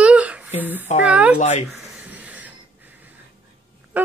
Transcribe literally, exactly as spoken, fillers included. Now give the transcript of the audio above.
In our life.